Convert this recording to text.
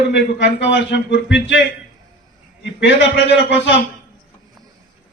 మీకు కనక వర్షం కురిపించి ఈ పేద ప్రజల కోసం.